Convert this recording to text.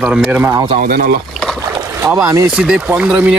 तर मेरोमा आउँछ आउँदैन। ल अब हामी सिधै 15 मिनट।